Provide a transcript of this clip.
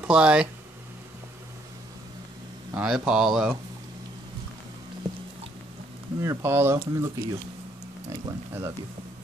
Play. Hi, Apollo. Come here, Apollo. Let me look at you. Hi, Gwen. I love you.